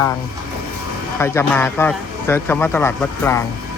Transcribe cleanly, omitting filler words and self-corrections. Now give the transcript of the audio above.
าง ใครจะมาก็ search คำว่าตลาดวัดกลาง